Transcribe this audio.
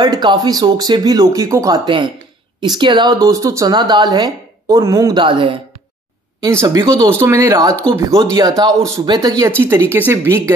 Bird काफी शौक से भी लौकी को खाते हैं। इसके अलावा दोस्तों चना दाल है और मूंग दाल है। इन सभी को दोस्तों मैंने रात को भिगो दिया था और सुबह तक ये अच्छी तरीके से भीग गए।